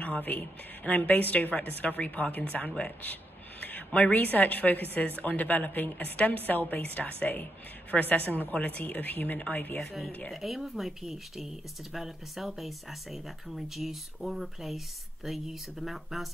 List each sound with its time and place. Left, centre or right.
0.2 s a woman's voice: left
10.3 s speech: centre